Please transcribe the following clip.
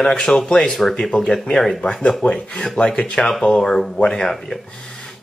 An actual place where people get married, by the way, like a chapel or what have you.